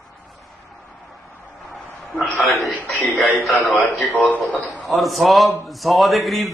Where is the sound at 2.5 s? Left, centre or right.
Left.